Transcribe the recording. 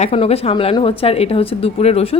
এখন ওকে সামলানো হচ্ছে। আর এটা হচ্ছে দুপুরের ওষুধ।